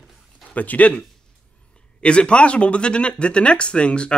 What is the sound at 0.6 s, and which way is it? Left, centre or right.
Speech, left.